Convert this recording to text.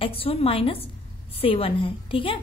x1 minus 7 है, ठीक है।